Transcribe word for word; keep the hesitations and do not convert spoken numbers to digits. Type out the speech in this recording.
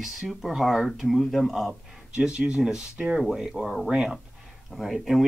Super hard to move them up just using a stairway or a ramp. All right, and we